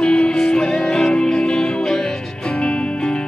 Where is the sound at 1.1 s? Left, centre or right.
Centre.